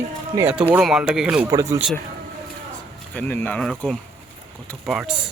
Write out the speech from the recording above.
এত বড় মালটাকে এখানে উপরে তুলছে। এখানে নানা রকম কত পার্টস।